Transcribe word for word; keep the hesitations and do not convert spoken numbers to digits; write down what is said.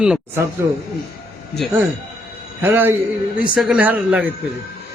ছাত্র। জি। হ্যাঁ, হেরা ইচ্ছা করলে হেরা লাগাইতে পারে।